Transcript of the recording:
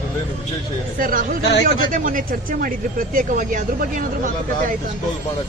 ಏನು ವಿಶೇಷ ಏನಿಲ್ಲ. ಸರ್, ರಾಹುಲ್ ಗಾಂಧಿ ಅವ್ರ ಜೊತೆ ಮೊನ್ನೆ ಚರ್ಚೆ ಮಾಡಿದ್ರಿ ಪ್ರತ್ಯೇಕವಾಗಿ, ಅದ್ರ ಬಗ್ಗೆ ಏನಾದ್ರು ಮಾತುಕತೆ ಆಯ್ತಾ ಅಂತ? ಡಿಸ್ಕ್ಲೋಸ್ ಮಾಡಕ್.